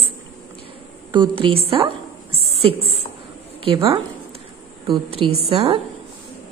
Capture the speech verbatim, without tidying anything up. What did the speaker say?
Two threes are six. ஓகேவா? Two threes are.